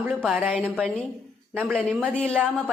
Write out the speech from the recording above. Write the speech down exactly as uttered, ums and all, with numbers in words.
நம்மளும் பாராயணம் பண்ணி நம்மள நிம்மதி இல்லாம.